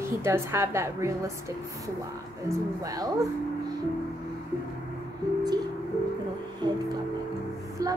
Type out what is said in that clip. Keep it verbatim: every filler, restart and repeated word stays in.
He does have that realistic flop as well. See? Little head flop, like flop.